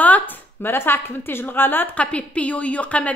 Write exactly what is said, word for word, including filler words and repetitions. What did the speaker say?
مرا تاك بنتيج الغلط قا بيبي يو يو قام.